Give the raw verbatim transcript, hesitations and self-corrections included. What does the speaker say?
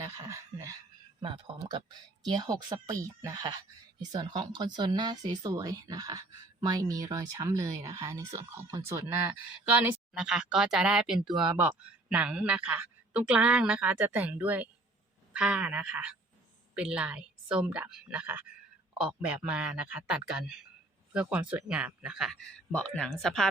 นะคะนะมาพร้อมกับเกียร์หก speed นะคะ ในส่วนของคอนโซลหน้าสวยๆนะคะ ไม่มีรอยช้ำเลยนะคะ ในส่วนของคอนโซลหน้าก็ในนะคะ ก็จะได้เป็นตัวเบาะหนังนะคะ ตรงกลางนะคะจะแต่งด้วย ผ้านะคะ เป็นลายส้มดำนะคะ ออกแบบมานะคะ ตัดกัน เพื่อความสวยงามนะคะ เบาะหนังสภาพ